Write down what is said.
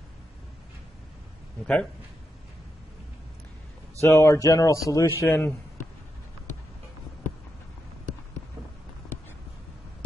Okay? So our general solution